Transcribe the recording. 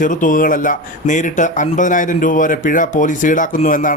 ചെറുതുകകളല്ല. നേരിട്ട് 50,000 രൂപ വരെ പിഴ പോലീസ് ഈടാക്കുന്നുവെന്നാണ്.